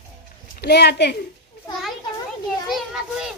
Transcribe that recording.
ले आते हैं। कैसे हिम्मत हुई?